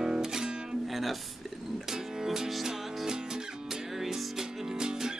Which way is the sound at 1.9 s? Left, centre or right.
Centre.